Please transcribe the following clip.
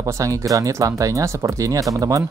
Pasangi granit lantainya seperti ini ya teman-teman.